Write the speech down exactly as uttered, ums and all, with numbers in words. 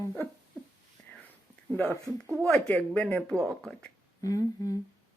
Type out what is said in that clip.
Да, шуткувати, якби не плакати. Угу.